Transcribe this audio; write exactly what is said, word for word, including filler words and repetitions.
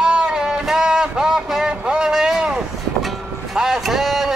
Enough fucking police. I said.